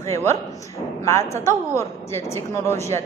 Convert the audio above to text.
صغيور. مع التطور ديال التكنولوجيا.